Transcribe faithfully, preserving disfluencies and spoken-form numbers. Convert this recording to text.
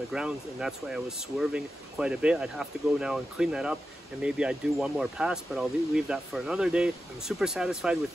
The ground, and that's why I was swerving quite a bit. I'd have to go now and clean that up, and maybe I'd do one more pass, but I'll leave that for another day. I'm super satisfied with